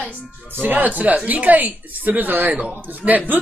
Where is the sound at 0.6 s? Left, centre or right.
Right.